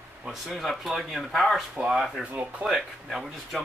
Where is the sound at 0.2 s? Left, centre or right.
Centre.